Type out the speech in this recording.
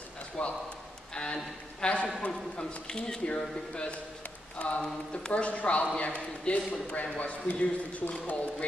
As well. And PassionPoints becomes key here because the first trial we actually did for the brand was we used a tool called